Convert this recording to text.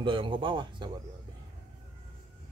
Doyong ke bawah, sahabat Babe.